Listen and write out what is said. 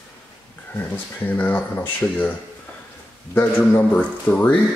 Okay, let's pan out and I'll show you bedroom number 3.